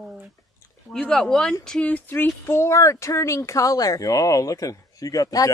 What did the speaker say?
You got 1, 2, 3, 4 turning color. Oh, look at, she got the